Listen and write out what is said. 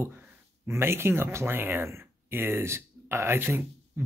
Making a plan is, I think,